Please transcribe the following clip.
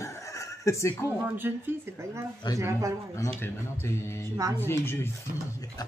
C'est con. Hein. Une jeune fille, c'est pas grave. Ah, pas loin. Maintenant, t'es une vieille jeune fille.